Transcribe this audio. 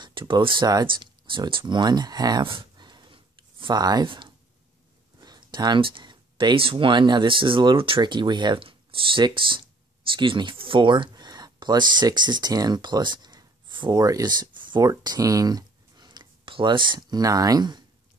to both sides. So it's 1/2 5 times base 1. Now this is a little tricky. We have 4 plus 6 is 10, plus 4 is 14, plus 9.